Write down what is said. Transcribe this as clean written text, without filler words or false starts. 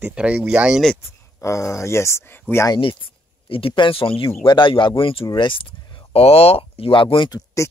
We are in it. Yes, we are in it. It depends on you whether you are going to rest or you are going to take.